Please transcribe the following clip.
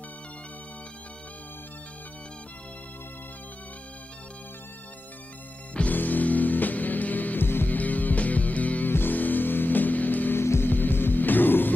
(no speech)